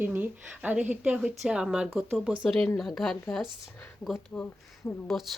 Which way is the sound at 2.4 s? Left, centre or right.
Centre.